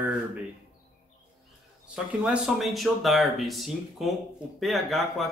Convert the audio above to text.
Derby. Só que não é somente o Derby, sim com o PH